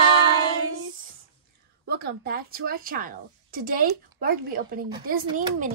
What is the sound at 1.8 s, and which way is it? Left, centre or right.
A woman's voice, right.